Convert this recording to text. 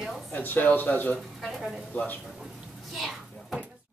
And sales has a Credit. Bless her. Yeah.